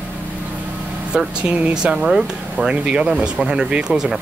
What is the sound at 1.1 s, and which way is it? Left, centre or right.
Speech, centre.